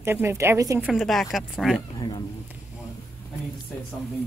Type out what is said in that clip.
They've moved everything from the back up front. Yeah, hang on. I need to say something.